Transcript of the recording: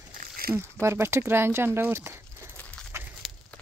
باربتک ریحان جان را آورد.